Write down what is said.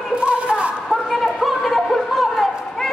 Minifalda, porque el escónder es culpable.